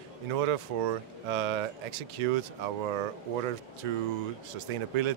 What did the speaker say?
In order for execute our order to sustainability.